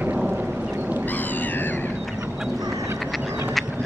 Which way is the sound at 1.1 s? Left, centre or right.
Left.